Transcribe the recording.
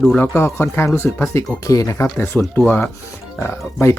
ดูแล้วก็ค่อนข้างรู้สึกพลาสติกโอเคนะครับ แต่ส่วนตัว ใบ